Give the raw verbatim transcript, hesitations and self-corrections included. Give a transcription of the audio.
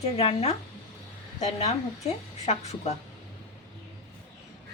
রান্না, তার নাম হচ্ছে শাকসুকা।